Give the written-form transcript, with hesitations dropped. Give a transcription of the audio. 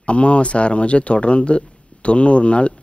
அமாவாசை ஆரம்பித்து தொடர்ந்து 90 நாள்.